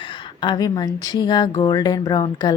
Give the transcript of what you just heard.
అవి మంచిగా golden brown colour.